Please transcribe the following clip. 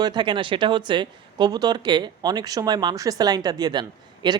হয়ে থাকে না, সেটা হচ্ছে কবুতরকে অনেক সময় মানুষের স্যালাইনটা দিয়ে দেন। এটা।